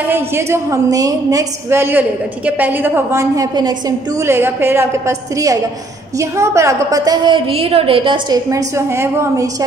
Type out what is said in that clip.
है, ये जो हमने नेक्स्ट वैल्यू लेगा, ठीक है, पहली दफ़ा 1 है, फिर नेक्स्ट टाइम 2 लेगा, फिर आपके पास 3 आएगा। यहाँ पर आपको पता है रीड और डेटा स्टेटमेंट्स जो हैं वो हमेशा।